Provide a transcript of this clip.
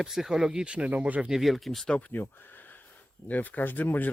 Psychologiczny, no może w niewielkim stopniu. W każdym bądź